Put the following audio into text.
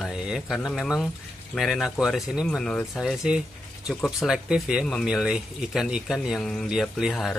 Ya, karena memang Marine Aquaris ini menurut saya sih cukup selektif ya memilih ikan-ikan yang dia pelihara.